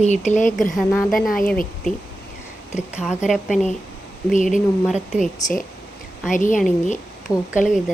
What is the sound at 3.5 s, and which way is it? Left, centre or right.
Speech, left.